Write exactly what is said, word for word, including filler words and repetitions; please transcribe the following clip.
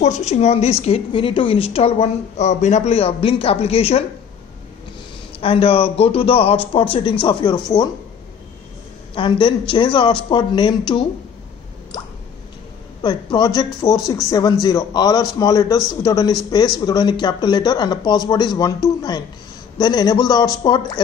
Before switching on this kit, we need to install one uh, Blink application and uh, go to the hotspot settings of your phone and then change the hotspot name to right project four six seven zero. All are small letters without any space, without any capital letter, and the password is one two nine. Then enable the hotspot.